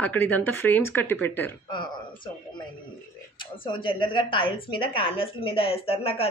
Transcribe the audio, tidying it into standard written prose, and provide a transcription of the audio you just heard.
అక్కడ ఇదంతా ఫ్రేమ్స్ కట్టి పెట్టారు. So many. So జనరల్గా టైల్స్ మీద, క్యాన్వాస్ మీద వేస్తారు. నాకు.